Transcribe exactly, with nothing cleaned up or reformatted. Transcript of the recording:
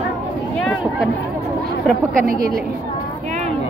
Brebekan. Brebekan iki, Lek.